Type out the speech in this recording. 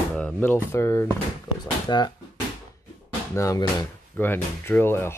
The middle third goes like that. Now I'm gonna go ahead and drill a